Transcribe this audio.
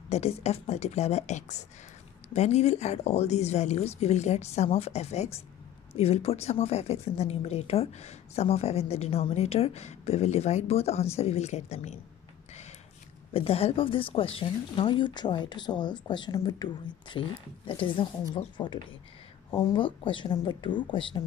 That is f multiplied by x. When we will add all these values, we will get sum of fx. We will put sum of fx in the numerator, sum of f in the denominator. We will divide both answer, we will get the mean. With the help of this question, now you try to solve question number 2 and 3. That is the homework for today. Homework question number 2, question number